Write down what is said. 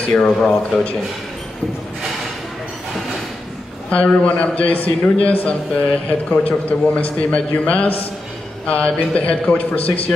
Your overall coaching. Hi everyone, I'm JC Nunez. I'm the head coach of the women's team at UMass. I've been the head coach for 6 years.